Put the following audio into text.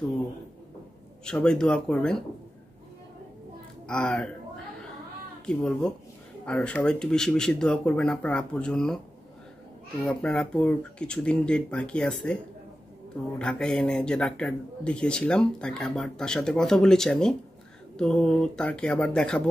তো সবাই দোয়া করবেন। আর কি বলবো, আর সবাই একটু বেশি বেশি দোয়া করবেন আপনার আপুর জন্য। তো আপনার আপুর কিছুদিন ডেট বাকি আছে। তো ঢাকায় এনে যে ডাক্তার দেখিয়েছিলাম তাকে আবার তার সাথে কথা বলেছি আমি, তো তাকে আবার দেখাবো।